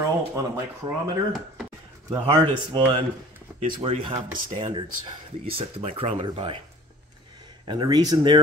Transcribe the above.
On a micrometer, the hardest one is where you have the standards that you set the micrometer by. And the reason they're